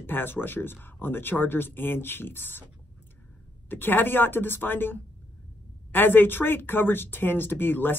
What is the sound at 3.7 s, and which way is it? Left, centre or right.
Speech, left.